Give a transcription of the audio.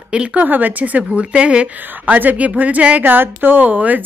इनको हम अच्छे से भूनते हैं और जब ये भुन जाएगा तो।